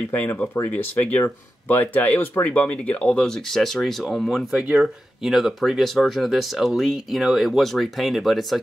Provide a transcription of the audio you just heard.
Repaint of a previous figure. But it was pretty bummy to get all those accessories on one figure. You know, the previous version of this Elite, you know, it was repainted, but it's like